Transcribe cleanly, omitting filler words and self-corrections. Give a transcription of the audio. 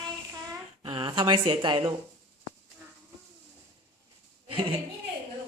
ครับ ทำไมเสียใจลูก เป็นที่หนึ่งลูก